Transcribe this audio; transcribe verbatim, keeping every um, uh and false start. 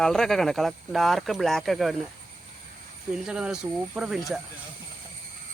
കളറൊക്കെ കണ്ടോ? Colour dark black ഒക്കെ വരുന്നത്. ഫിൻസൊക്കെ നല്ല സൂപ്പർ ഫിൻസാണ്.